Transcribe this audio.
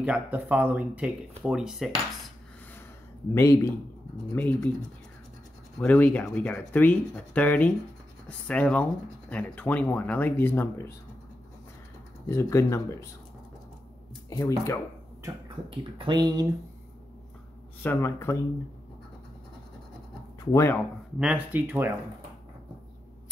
Got the following ticket, 46. Maybe, maybe. What do we got? We got a 3, a 30, a 7, and a 21. I like these numbers. These are good numbers. Here we go. Try to keep it clean. Sunlight clean. 12. Nasty 12.